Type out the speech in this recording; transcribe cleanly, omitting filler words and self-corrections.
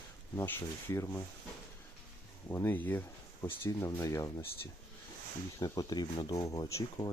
Нашої фірми. Вони є постійно в наявності. Їх не потрібно довго очікувати.